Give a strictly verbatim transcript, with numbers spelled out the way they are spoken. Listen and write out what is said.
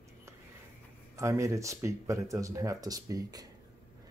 I made it speak, but it doesn't have to speak.